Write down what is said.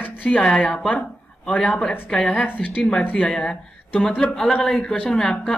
3 आया यहाँ पर, और यहाँ पर x क्या आया है 16/3 आया है। तो मतलब अलग अलग इक्वेशन में आपका